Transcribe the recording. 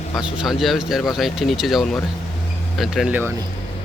પાછું સાંજે આવીશ ત્યારે પાછું અહીંથી નીચે જવાનું મારે અને ટ્રેન લેવાની.